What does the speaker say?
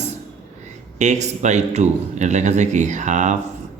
X by two, এটা লেখা যায় কি হাফ।